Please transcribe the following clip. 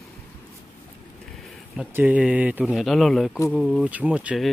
Nó chê tụi này đó lo lời cô chỉ một chế.